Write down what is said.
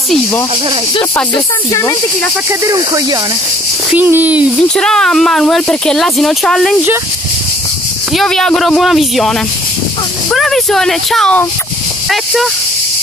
Troppo aggressivo. Sostanzialmente chi la fa cadere è un coglione. Quindi vincerà Manuel perché è l'asino challenge. Io vi auguro buona visione. Buona visione, ciao. Aspetto.